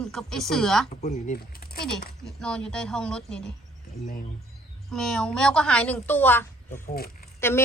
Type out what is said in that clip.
กับไอเสือ ข้าวปุ้นอยู่นี่บ่ นี่ดินอนอยู่ใต้ท้องรถนี่ดิ แมว แมวก็หายหนึ่งตัว ตัวผู้ แต่แม